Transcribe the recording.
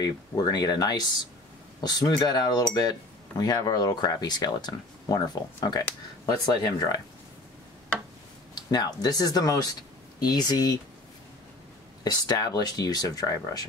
We're going to get a nice, we'll smooth that out a little bit. We have our little crappy skeleton. Wonderful. Okay, let's let him dry. Now, this is the most easy established use of dry brushing.